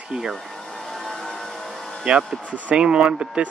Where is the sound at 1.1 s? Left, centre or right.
Centre.